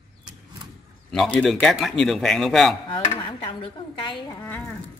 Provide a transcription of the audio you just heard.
Ngọt như đường cát, mắc như đường phèn luôn phải không? Ừ, mà ông trồng được có một cây à.